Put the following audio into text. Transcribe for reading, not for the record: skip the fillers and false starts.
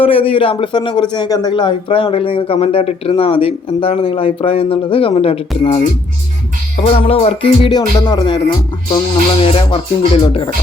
ചെയ്ത് ഈ ഒരു ആംപ്ലിഫയറിനെ കുറിച്ച് നിങ്ങൾക്ക് എന്തെങ്കിലും അഭിപ്രായം ഉണ്ടെങ്കിൽ നിങ്ങൾ കമൻറ്റായിട്ട് ഇട്ടിരുന്നാൽ മതി. എന്താണ് നിങ്ങളുടെ അഭിപ്രായം എന്നുള്ളത് കമൻറ്റായിട്ട് ഇട്ടിരുന്നാൽ മതി. അപ്പോൾ നമ്മൾ വർക്കിംഗ് വീഡിയോ ഉണ്ടെന്ന് പറഞ്ഞായിരുന്നു. അപ്പം നമ്മൾ നേരെ വർക്കിംഗ് വീഡിയോയിലോട്ട് കിടക്കാം.